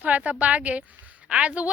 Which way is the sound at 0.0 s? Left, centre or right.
Right.